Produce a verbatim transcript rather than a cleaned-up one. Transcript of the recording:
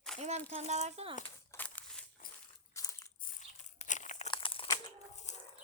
Eymen, bir tane daha versene.